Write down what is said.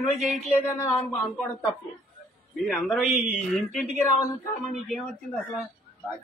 చేయట్లేదని అనుకోవడం తప్పు. మీరందరూ ఈ ఇంటింటికి రావాల్సిన కర్మ మీకేమొచ్చింది అసలు?